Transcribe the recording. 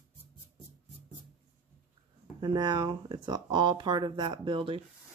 And now it's all part of that building.